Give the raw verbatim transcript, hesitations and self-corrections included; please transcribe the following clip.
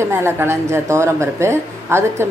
மேலே களைஞ்ச துவரம்பருப்பு, அதுக்கு.